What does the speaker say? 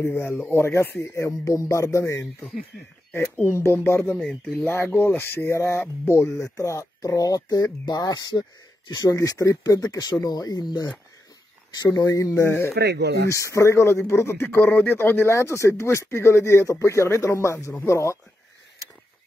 Livello. Oh ragazzi, è un bombardamento. È un bombardamento. Il lago la sera bolle tra trote, bass, ci sono gli stripped che sono in sfregola. In sfregola di brutto, ti corrono dietro, ogni lancio sei due spigole dietro, poi chiaramente non mangiano, però.